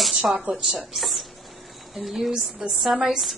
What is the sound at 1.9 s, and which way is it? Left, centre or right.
A woman's voice, centre.